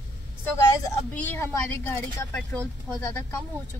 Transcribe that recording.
So guys अभी हमारी गाड़ी का पेट्रोल बहुत ज़्यादा कम हो चुका।